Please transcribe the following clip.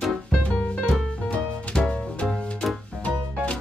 (no speech)